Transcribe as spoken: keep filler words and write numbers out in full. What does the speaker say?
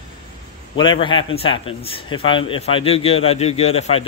Whatever happens, happens. If I, if I do good, I do good. If I